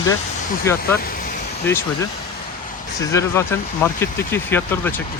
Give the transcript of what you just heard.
De bu fiyatlar değişmedi. Sizlere zaten marketteki fiyatları da çekmiştim.